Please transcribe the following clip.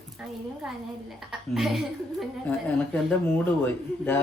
അതിനും കാണാനില്ല. എനക്ക് എന്റെ മൂഡ് പോയി.